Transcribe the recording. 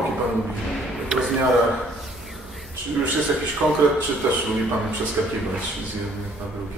Pan lubi? W rozmiarach? Czy już jest jakiś konkret, czy też lubi Pan przeskakiwać z jednych na drugie?